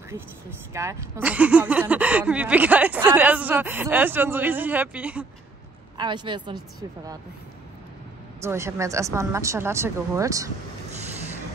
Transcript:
Richtig, richtig geil. Muss mal gucken, ob ich damit Wie begeistert er ist schon so richtig happy. Aber ich will jetzt noch nicht zu viel verraten. So, ich habe mir jetzt erstmal einen Matcha Latte geholt.